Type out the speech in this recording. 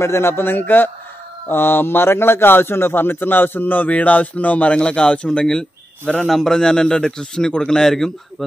അപ്പോൾ നിങ്ങൾക്ക് മരങ്ങളൊക്കെ ആവശ്യമുണ്ടോ, ഫർണിച്ചറിന് ആവശ്യമുണ്ടോ, വീട് ആവശ്യമുണ്ടോ, മരങ്ങളൊക്കെ ആവശ്യമുണ്ടെങ്കിൽ ഇവരുടെ നമ്പർ ഞാൻ എൻ്റെ ഡിസ്ക്രിപ്ഷനിൽ കൊടുക്കണമായിരിക്കും. അപ്പോൾ